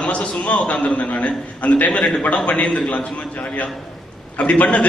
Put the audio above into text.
மாசம் சும்மா உட்காந்துருந்தேன் நான். அந்த டைம்ல 2 படம் பண்ணியிருந்திருக்கலாம் சும்மா ஜாலியா. அப்படி பண்ண.